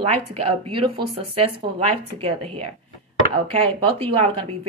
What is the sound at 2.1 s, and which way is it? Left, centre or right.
Speech, right.